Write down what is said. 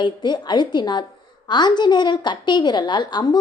வைத்து அழுத்தினார். ஆஞ்சநேயர் கட்டை விரலால் அம்பு.